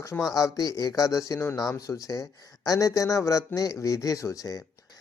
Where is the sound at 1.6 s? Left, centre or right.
Left.